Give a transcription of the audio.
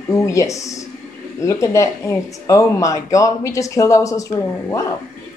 Ooh, yes. Look at that ant. Oh my god, we just killed ourselves straight away. Wow.